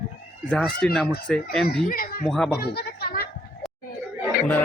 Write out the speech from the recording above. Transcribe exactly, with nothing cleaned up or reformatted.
জাহাজটির নাম হচ্ছে এমভি মহাবাহু। ওনারা।